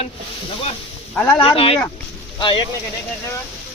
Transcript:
હાલ હાલ, હારું. હા, એક ને કઈ દેખાય છે.